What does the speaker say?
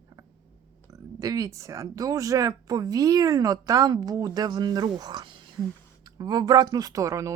Дивіться, дуже повільно там буде рух. В обратну сторону.